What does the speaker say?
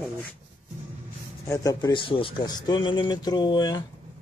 Это присоска 100 миллиметровая.